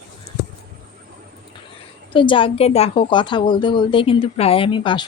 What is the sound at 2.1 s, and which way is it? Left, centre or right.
A woman's voice, centre.